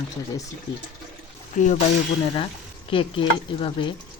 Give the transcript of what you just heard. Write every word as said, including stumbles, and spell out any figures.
মাংসের রেসিপি। প্রিয় ভাই বোনেরা, কে কে এভাবে